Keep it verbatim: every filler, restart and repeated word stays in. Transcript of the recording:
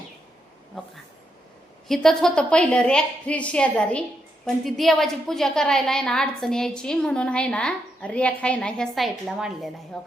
हो का, हिथंच होतं पहिलं रॅक फ्रीज शेजारी, पण ती देवाची पूजा करायला आहे ना अडचण यायची म्हणून आहे ना रॅक आहे ना ह्या साईडला मांडलेला आहे. हो.